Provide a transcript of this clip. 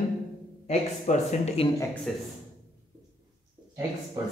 X percent in excess, X।